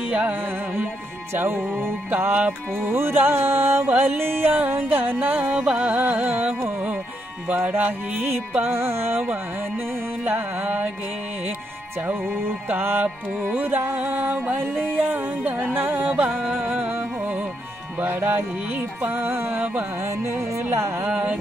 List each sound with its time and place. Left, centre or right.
0.1 s music: right
1.3 s music: right
1.6 s music: right
5.6 s carnatic music: centre
7.4 s music: right
12.1 s music: right
14.5 s music: right
18.0 s music: right
20.2 s speech: right
21.0 s music: right